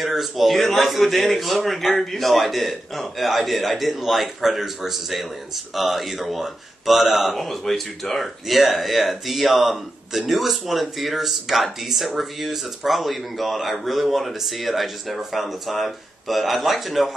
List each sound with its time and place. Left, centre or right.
0.0 s speech: centre